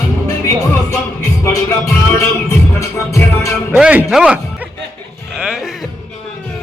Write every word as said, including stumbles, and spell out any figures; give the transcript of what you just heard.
ఏయ్ నవ్వ.